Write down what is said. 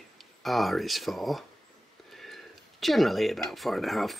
R is 4. Generally about 4.5,